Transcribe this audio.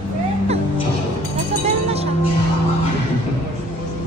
Nasa bell na siya.